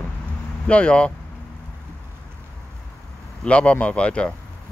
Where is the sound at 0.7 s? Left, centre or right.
Centre.